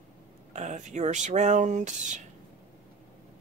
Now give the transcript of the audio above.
Of your surround.